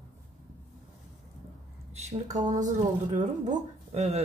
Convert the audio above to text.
Şimdi kavanozu dolduruyorum. Bu